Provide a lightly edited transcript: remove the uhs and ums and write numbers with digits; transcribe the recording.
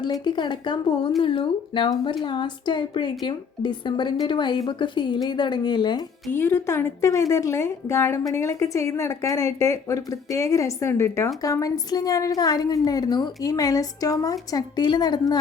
ലേക്ക് കടക്കാൻ പോകുന്നുള്ളൂ. November last ആയപ്പോഴേക്കും ഡിസംബറിന്റെ ഒരു വൈബൊക്കെ ഫീൽ ചെയ്ത് തുടങ്ങിയില്ലേ? ഈ ഒരു തണുത്ത വെതറിൽ ഗാർഡൻ പണികളൊക്കെ ചെയ്ത് നടക്കാനായിട്ട് ഒരു പ്രത്യേക രസമുണ്ട് കേട്ടോ. കമന്റ്സിൽ ഞാനൊരു കാര്യം കണ്ടായിരുന്നു, ഈ മെലസ്റ്റോമ ചട്ടിയിൽ നടത്തുന്ന.